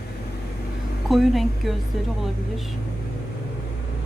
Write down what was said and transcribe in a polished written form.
Koyu renk gözleri olabilir.